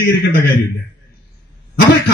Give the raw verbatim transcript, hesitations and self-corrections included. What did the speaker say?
വിശദീകരിക്കേണ്ട കാര്യമില്ല. അപ്പൊ.